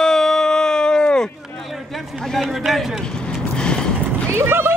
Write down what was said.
You got your redemption. You got your redemption.